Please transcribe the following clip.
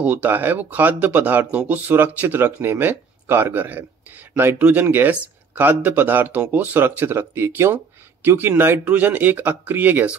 होता है वो खाद्य पदार्थों को सुरक्षित रखने में कारगर है। नाइट्रोजन गैस खाद्य पदार्थों को सुरक्षित रखती है। क्यों? क्योंकि नाइट्रोजन एक अक्रिय गैस।